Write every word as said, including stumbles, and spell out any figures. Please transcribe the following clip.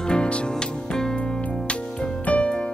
Too.